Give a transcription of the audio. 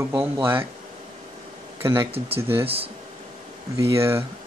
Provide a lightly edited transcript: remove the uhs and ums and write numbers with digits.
Bone Black connected to this via